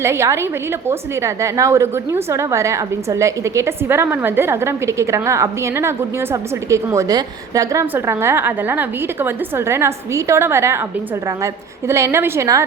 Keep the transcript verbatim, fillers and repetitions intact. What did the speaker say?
இல்லை, யாரையும் வெளியில் போக சொல்லிடாத, நான் ஒரு குட் நியூஸோட வரேன் அப்படின்னு சொல்ல, இதை கேட்ட சிவராமன் வந்து ரகுராம் கிட்ட கேட்குறாங்க, அப்படி என்ன நான் குட் நியூஸ் அப்படின்னு சொல்லிட்டு கேட்கும்போது ரகுராம் சொல்கிறாங்க, அதெல்லாம் நான் வீட்டுக்கு வந்து சொல்கிறேன், நான் ஸ்வீட்டோட வரேன் அப்படின்னு சொல்கிறாங்க. இதில் என்ன விஷயம்னா,